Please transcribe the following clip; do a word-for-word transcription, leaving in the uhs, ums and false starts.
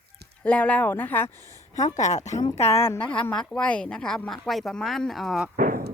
แล้วแล้วนะคะเฮากะทำการนะคะหมักไว้นะคะหมักไว้ประมาณเอ่อ